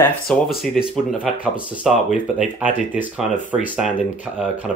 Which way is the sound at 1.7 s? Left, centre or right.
Centre.